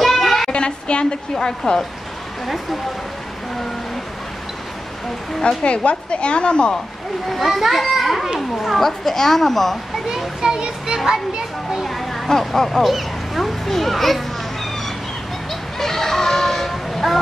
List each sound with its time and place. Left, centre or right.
0.0 s a sound: centre
0.5 s a woman's voice: left
2.4 s a child's voice: centre
5.5 s speech: left
7.2 s a child's voice: centre
10.0 s a child's voice: centre
11.8 s a child's voice: centre
15.8 s a sound: centre